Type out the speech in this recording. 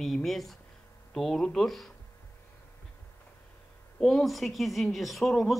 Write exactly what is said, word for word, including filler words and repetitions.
Doğrudur. on sekizinci sorumuz.